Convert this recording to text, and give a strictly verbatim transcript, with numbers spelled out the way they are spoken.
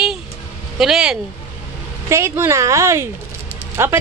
Kulin. Say it muna. Ay. Open.